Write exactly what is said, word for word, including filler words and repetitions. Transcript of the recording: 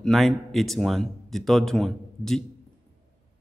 nine eight one, the third one, D.